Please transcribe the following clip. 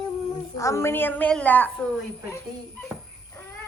Ammini അമ്മയല്ല. സോയിപ്പെട്ടി.